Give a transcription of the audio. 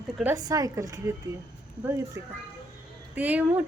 तिकडं सायकल खेळते, बघितली का? ते मोठी.